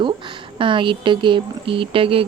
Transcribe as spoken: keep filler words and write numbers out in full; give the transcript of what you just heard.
ಇಟ್ಟಿಗೆ ಇಟ್ಟಿಗೆ.